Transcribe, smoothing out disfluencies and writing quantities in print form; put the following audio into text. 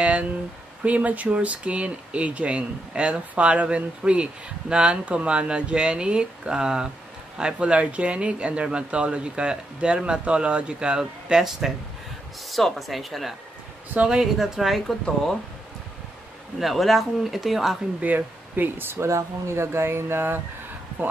And premature skin aging, and paraben free, non-comedogenic, hypoallergenic, and dermatological tested. So, pasensya na. So, ngayon, itatry ko to. Na, wala akong, ito yung aking bare face. Wala akong nilagay na kung